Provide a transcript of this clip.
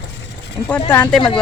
Importante.